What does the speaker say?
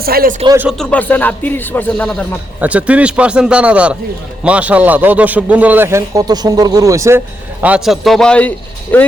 Silage খাওয়াই 70% আর 30% দানাদার মাত্র। আচ্ছা, 30% দানাদার। মাশাআল্লাহ। তো দর্শক বন্ধুরা দেখেন কত সুন্দর গরু হয়েছে। আচ্ছা, তো ভাই এই